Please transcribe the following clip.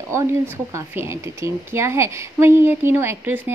Audience को काफ़ी entertain किया है। वहीं ये तीनों एक्ट्रेस ने।